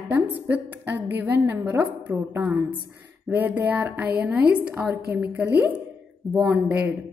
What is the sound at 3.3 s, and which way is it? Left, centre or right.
Speech, right.